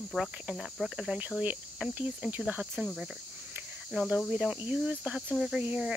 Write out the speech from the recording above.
Brook, and that brook eventually empties into the Hudson River. And although we don't use the Hudson River here